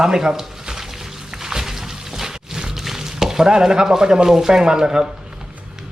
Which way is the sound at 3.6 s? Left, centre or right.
Centre.